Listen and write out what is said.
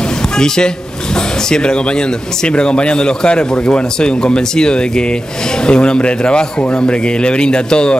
Guille, siempre acompañando. Siempre acompañando a Oscar, porque bueno, soy un convencido de que es un hombre de trabajo, un hombre que le brinda todo.